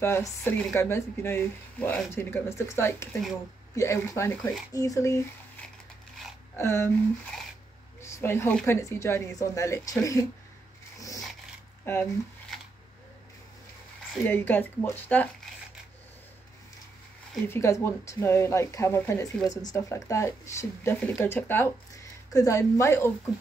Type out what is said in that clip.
Selena Gomez. If you know what Selena Gomez looks like, then you'll be able to find it quite easily. My whole pregnancy journey is on there, literally. So yeah, you guys can watch that. If you guys want to know like how my pregnancy was and stuff like that, you should definitely go check that out, because I might have